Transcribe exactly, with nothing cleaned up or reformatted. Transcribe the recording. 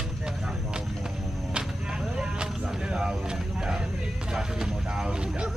Sampai umur seratus tahun dah, seratus lima tahun dah.